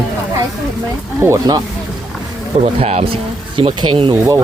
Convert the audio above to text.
ขายสูตรไหม โหดเนาะ โหดว่าถามสิมาแข่งหนูบ่